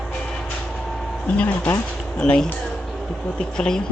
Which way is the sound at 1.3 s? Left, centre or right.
Left.